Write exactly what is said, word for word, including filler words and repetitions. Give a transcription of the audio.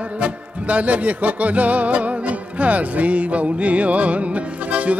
Dale viejo Colón, arriba Unión. Ciudad.